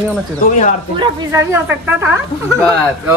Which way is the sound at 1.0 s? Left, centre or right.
Centre.